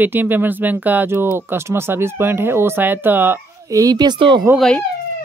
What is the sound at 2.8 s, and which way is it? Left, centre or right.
Speech, right.